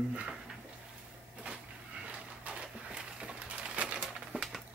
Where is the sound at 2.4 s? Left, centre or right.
Centre.